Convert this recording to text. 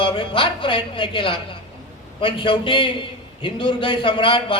आम्ही फार प्रयत्न केला, पण शेवटी हिंदू हृदय सम्राट.